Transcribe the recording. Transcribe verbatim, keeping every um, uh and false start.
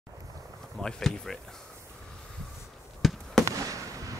My favourite.